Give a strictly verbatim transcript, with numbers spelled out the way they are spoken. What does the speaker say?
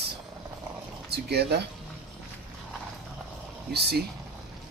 Together, you see.